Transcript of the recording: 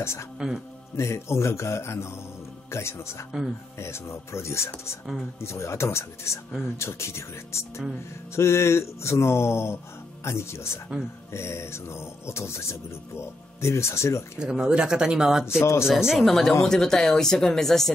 さ、ね、音楽が会社のさ、そのプロデューサーとさ、にそこで頭下げてさ、ちょっと聞いてくれっつって、それでその兄貴はさ、その弟たちのグループをデビューさせるわけ。だからまあ裏方に回ってってことだよね。そうそうそう。今まで表舞台を一生懸命目指して。